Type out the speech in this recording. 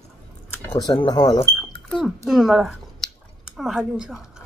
खोर्सानी नखाऊ होला। दिनु मलाई, म खाइदिन्छु।